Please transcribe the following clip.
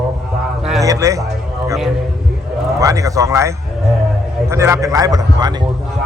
เฮ็ดเลยครับ แม่น วานนี่ก็สองไลฟ์ท่านได้รับจากไลฟ์บ่ล่ะวานนี่